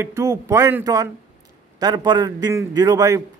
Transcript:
2.1, তারপরের দিন 0 বাই।